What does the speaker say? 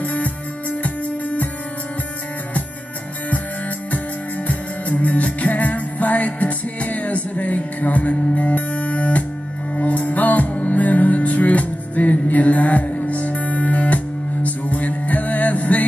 And you can't fight the tears that ain't coming, or the moment of truth in your lies. So when everything